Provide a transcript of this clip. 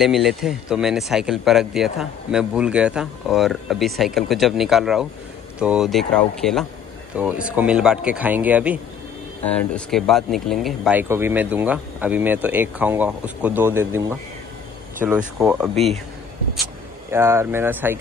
मिले थे तो मैंने साइकिल पर रख दिया था, मैं भूल गया था। और अभी साइकिल को जब निकाल रहा हूँ तो देख रहा हूँ केला, तो इसको मिल बांट के खाएंगे अभी एंड उसके बाद निकलेंगे। भाई को भी मैं दूंगा, अभी मैं तो एक खाऊंगा, उसको दो दे दूंगा। चलो इसको अभी यार मेरा साइकिल।